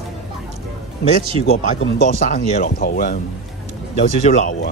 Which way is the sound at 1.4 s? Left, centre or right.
Left.